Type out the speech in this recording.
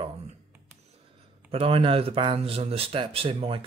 On. But I know the bands and the steps in my